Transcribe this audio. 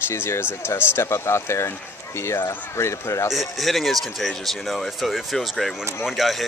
Easier is it to step up out there and be ready to put it out there? Hitting is contagious, you know. It feels great when one guy hits.